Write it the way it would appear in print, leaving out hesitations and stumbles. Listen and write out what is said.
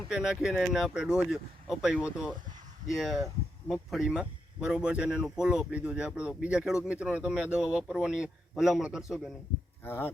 પંપે નાખીને એને આપણે ડોઝ અપાવ્યો હતો જે મગફળીમાં, બરોબર છે, અને એનું ફોલોઅપ લીધું છે આપણે. તો બીજા ખેડૂત મિત્રોને તમે આ દવા વાપરવાની ભલામણ કરશો કે નહીં? હા.